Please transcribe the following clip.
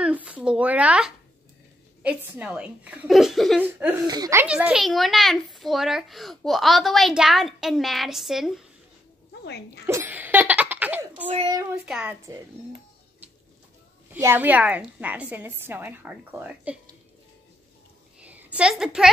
In Florida. It's snowing. I'm just kidding. We're not in Florida. We're all the way down in Madison. No, we're not. We're in Wisconsin. Yeah, we are in Madison. It's snowing hardcore. Says the person.